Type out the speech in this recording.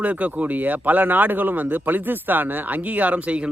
இருக்கக்கூடிய பல நாடுகளும் வந்து பலுசிஸ்தானை அங்கீகாரம் செய்கின்ற.